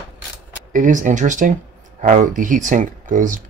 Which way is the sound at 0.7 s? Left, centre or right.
Right.